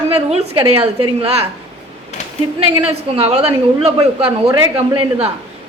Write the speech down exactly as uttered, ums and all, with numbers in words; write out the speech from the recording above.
Rules கிடையாது, சரிங்களா? திட்டினீங்கன்னு வச்சுக்கோங்க, அவ்வளோதான். நீங்கள் உள்ளே போய் உட்காரணும். ஒரே கம்ப்ளைண்ட் தான்.